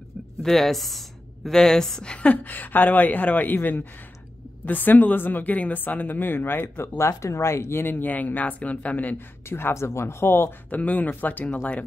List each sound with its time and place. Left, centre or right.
0.4 s speech: centre
2.2 s speech: left
7.0 s speech: left
9.5 s speech: left
10.7 s speech: left